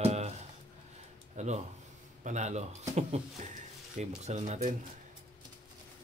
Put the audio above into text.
Ano, panalo. Okay, buksan na natin.